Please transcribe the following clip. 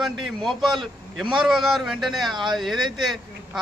Mopal MRO గారు వెంటనే ఏదైతే